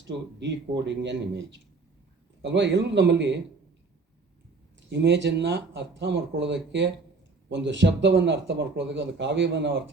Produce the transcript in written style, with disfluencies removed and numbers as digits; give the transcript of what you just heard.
To decoding an image, ಅಲ್ವಾ? ಎಲ್ಲರೂ ನಮ್ಮಲ್ಲಿ ಇಮೇಜನ್ನು ಅರ್ಥ ಮಾಡ್ಕೊಳ್ಳೋದಕ್ಕೆ, ಒಂದು ಶಬ್ದವನ್ನು ಅರ್ಥ ಮಾಡ್ಕೊಳ್ಳೋದಕ್ಕೆ, ಒಂದು ಕಾವ್ಯವನ್ನು ಅರ್ಥ.